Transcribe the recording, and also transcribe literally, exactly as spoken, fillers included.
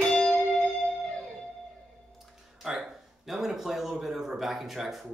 All right, now I'm gonna play a little bit over a backing track for